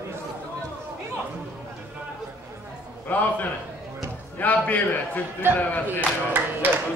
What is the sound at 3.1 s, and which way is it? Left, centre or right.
Speech, left.